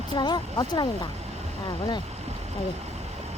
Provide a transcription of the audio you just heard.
업주만의 업주만입니다. 아, 오늘 저기.